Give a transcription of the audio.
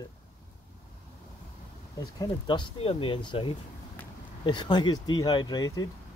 It's kind of dusty on the inside. It's like it's dehydrated.